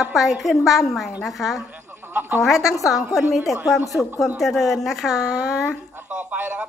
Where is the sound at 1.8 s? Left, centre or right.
Right.